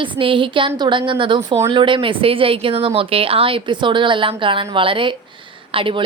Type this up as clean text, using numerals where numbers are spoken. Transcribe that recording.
സ്നേഹിക്കാൻ തുടങ്ങുന്നതും ഫോണിലൂടെ മെസ്സേജ് അയക്കുന്നതുമൊക്കെ ആ എപ്പിസോഡുകളെല്ലാം കാണാൻ വളരെ അടിപൊളി.